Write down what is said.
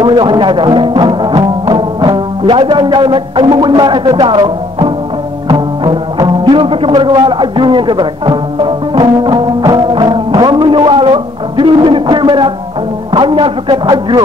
Mu wax Njaajaan Njaay. Njaajaan Njaay nag ak Mamadou Maa Essa Daaro 50 barag waalo ak 9 barag moom lu ñu waalo 625.